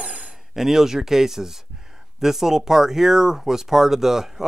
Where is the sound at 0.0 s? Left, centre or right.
Right.